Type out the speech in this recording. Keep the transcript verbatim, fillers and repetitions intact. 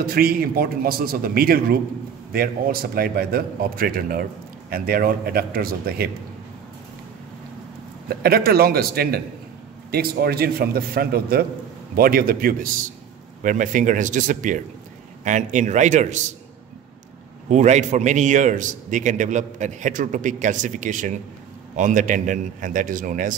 The three important muscles of the medial group, they are all supplied by the obturator nerve, and they are all adductors of the hip. The adductor longus tendon takes origin from the front of the body of the pubis, where my finger has disappeared. And in riders who ride for many years, they can develop a heterotopic calcification on the tendon, and that is known as